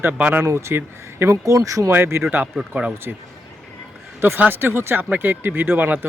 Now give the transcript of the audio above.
বানানো উচিত এবং কোন সময়ে ভিডিওটা আপলোড করা উচিত। তো ফার্স্টে হচ্ছে আপনাকে একটি ভিডিও বানাতে।